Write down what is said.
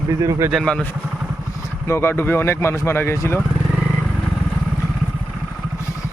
ব্রিজের উপরে যেন মানুষ নৌকা ডুবে অনেক মানুষ মারা গিয়েছিল।